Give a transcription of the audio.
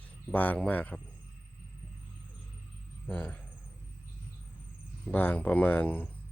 บางมากครับ บางประมาณ